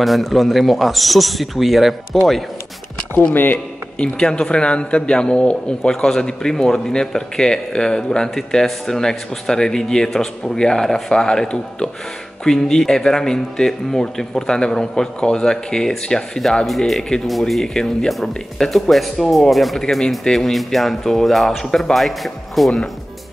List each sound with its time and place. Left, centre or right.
0.0 s speech: centre
3.5 s speech: centre